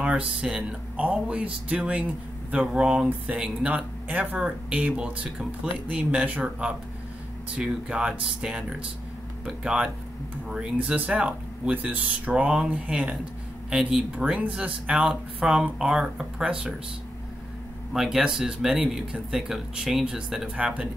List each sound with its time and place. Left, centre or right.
0.0 s speech: centre
10.9 s speech: centre
17.9 s speech: centre